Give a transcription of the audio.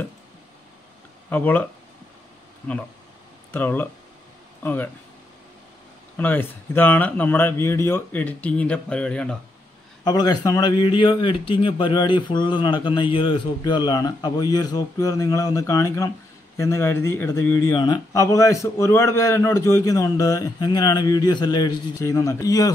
അപ്പോൾ കണ്ടോ, ഇത്ര ഉള്ളു. ഓക്കെ കണ്ടോ ഗൈസ്, ഇതാണ് നമ്മുടെ വീഡിയോ എഡിറ്റിങ്ങിന്റെ പരിപാടി കണ്ടോ. അപ്പോൾ ഗൈസ്, നമ്മുടെ വീഡിയോ എഡിറ്റിംഗ് പരിപാടി ഫുള്ള് നടക്കുന്ന ഈ ഒരു സോഫ്റ്റ്വെയറിലാണ്. അപ്പോൾ ഈ ഒരു സോഫ്റ്റ്വെയർ നിങ്ങളെ ഒന്ന് കാണിക്കണം എന്ന് കരുതി എടുത്ത വീഡിയോ ആണ്. അപ്പോൾ ഗൈസ്, ഒരുപാട് പേര് എന്നോട് ചോദിക്കുന്നുണ്ട് എങ്ങനെയാണ് വീഡിയോസ് എല്ലാം എഡിറ്റ് ചെയ്യുന്നതെന്നൊക്കെ. ഈ ഒരു